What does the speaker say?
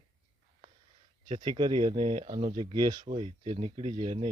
જેથી કરી અને આનો જે ગેસ હોય તે નીકળી જાય અને.